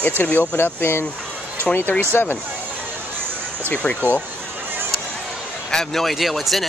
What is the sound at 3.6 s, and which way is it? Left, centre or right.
Speech, left.